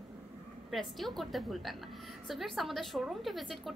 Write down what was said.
প্রেসটিও করতে ভুলবেন না। সো ভিউয়ার্স, আমাদের শোরুমটি ভিজিট করতে